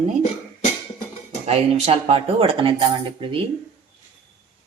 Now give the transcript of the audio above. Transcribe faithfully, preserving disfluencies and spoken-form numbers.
ఒక ఐదు నిమిషాల పాటు ఉడకనిద్దామండి. ఇప్పుడు ఇవి.